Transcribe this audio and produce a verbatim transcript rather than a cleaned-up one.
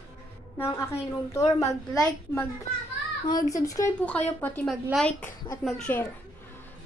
ng aking room tour. Mag-like, mag, mag-subscribe po kayo, pati mag-like at mag-share.